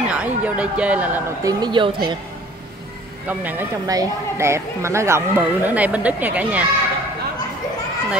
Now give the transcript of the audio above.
Nhỏ vô đây chơi là lần đầu tiên mới vô thiệt. Công nhận ở trong đây đẹp mà nó rộng bự nữa. Đây bên Đức nha cả nhà. Đây.